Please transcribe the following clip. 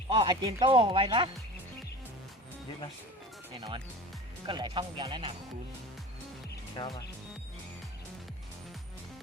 อ้ออาเจนโต้ไว้นะ ยึดนะ แน่นอน ก็เหลือช่องเดียวแล้วนะคุณ เช้ามา